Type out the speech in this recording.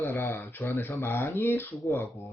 주 안에서 많이 수고하고.